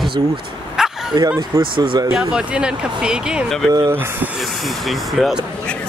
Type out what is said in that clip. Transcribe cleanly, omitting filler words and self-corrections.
Gesucht. Ich habe nicht gewusst, wo es seid. Ja, wollt ihr in ein Café gehen? Ja, wir gehen was essen, trinken. Ja.